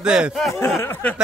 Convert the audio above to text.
This.